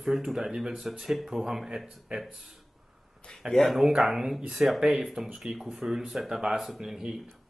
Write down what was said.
Følte du dig alligevel så tæt på ham, at der nogle gange, især bagefter måske, kunne føles, at der var sådan en helt.